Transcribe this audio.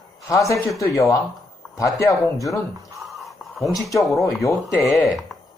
하셉슈트 여왕 바티아 공주는 공식적으로 요때에